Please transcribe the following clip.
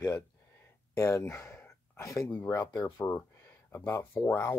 Pit, and I think we were out there for about 4 hours.